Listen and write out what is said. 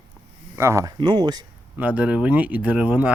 Ага, ну ось. На деревині і деревина.